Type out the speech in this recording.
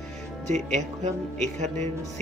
যে এখন এখানের।